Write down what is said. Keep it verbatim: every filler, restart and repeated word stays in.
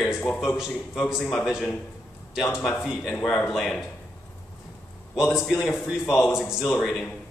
While focusing, focusing my vision down to my feet and where I would land. While this feeling of free fall was exhilarating,